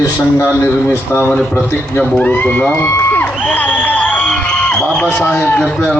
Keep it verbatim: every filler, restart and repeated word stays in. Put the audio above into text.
దేశంగా నిర్మిస్తామని ప్రతిజ్ఞ పూనుతున్నాం. బాబాసాహెబ్ చెప్పారు.